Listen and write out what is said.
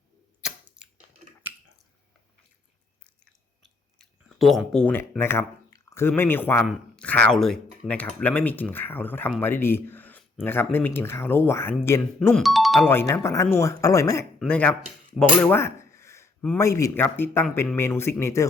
ตัวของปูเนี่ยนะครับ คือไม่มีความคาวเลยนะครับ และไม่มีกลิ่นคาวเลยเขาทำมาได้ดี นะครับ ไม่มีกลิ่นคาวแล้วหวานเย็นนุ่มอร่อยน้ำปลาร้านัวอร่อยมากนะครับ บอกเลยว่า ไม่ผิดครับที่ตั้งเป็นเมนู signature.